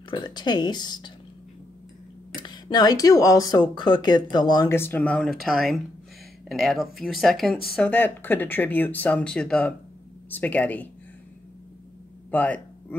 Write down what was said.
For the taste. Now I do also cook it the longest amount of time and add a few seconds, so that could attribute some to the spaghetti. But